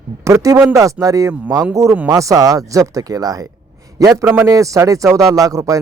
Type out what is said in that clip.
प्रतिबंध असणारी मांगूर मासा जप्त केला आहे. याचप्रमाणे 14.5 लाख रुपयांचा.